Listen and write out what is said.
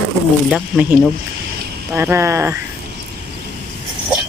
Kumulang, mahinog. Para.